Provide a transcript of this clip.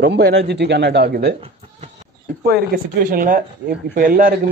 ரொம்ப எனர்ஜெட்டிக்கான டாக் இது. இப்போ இருக்க சுச்சுவேஷனில் இப்போ எல்லாருக்குமே.